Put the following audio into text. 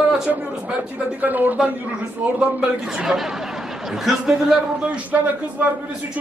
Açamıyoruz. Belki dedik hani oradan yürürüz. Oradan belki çıkar. Kız dediler, burada 3 tane kız var. Birisi